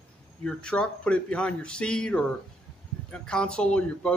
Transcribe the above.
your truck, put it behind your seat or a console of your boat.